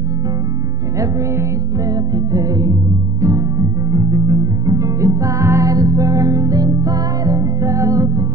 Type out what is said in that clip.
In every step he takes, his sight is turned inside himself.